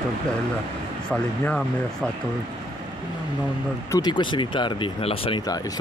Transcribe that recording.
Il falegname, ha fatto... Tutti questi ritardi nella sanità, il